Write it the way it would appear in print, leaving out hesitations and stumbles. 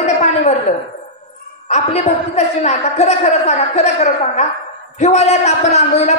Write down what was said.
पाणी भरलं. आपली भक्ती तशी नाही. आता खरं खरं सांगा, खरं खरं सांगा, हिवाळ्यात आपण आंघोळीला.